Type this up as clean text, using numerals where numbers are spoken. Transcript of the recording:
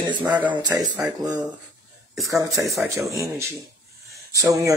It's not going to taste like love. It's going to taste like your energy. So when your